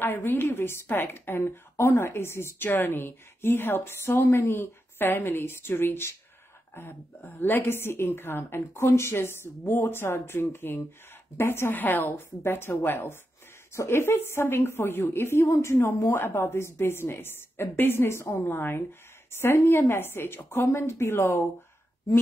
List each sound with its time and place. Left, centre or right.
0.0 s a woman's voice: left
16.1 s a woman's voice: left